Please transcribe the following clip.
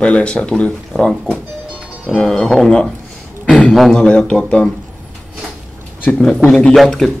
Peleissä ja tuli rankku Hongalle ja sitten me kuitenkin.